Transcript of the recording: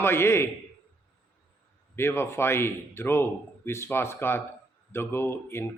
એ બેવફાઈ, દ્રોહ, વિશ્વાસઘાત, દગો.